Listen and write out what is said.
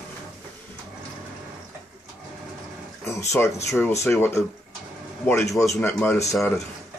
I'll cycle through, we'll see what the wattage was when that motor started.